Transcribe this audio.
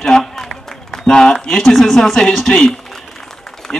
The institution's history.